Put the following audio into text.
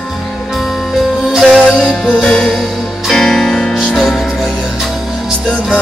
Дай Бог, чтобы твоя страна.